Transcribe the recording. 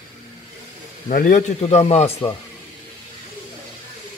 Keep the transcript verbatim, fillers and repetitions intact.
Нальете туда масло.